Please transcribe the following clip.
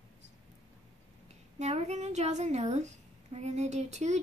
Now we're going to draw the nose. We're going to do two